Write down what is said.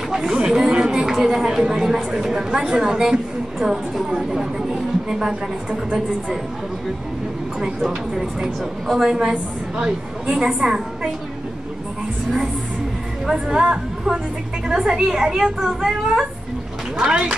いろいろね、重大発表もありましたけど、まずはね、今日来ていただいた方にメンバーから一言ずつコメントをいただきたいと思います。はい。ゆいなさん、はい、お願いします。まずは本日来てくださりありがとうございます。はい。